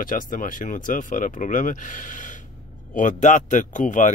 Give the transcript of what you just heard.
Această mașinuță fără probleme. Odată cu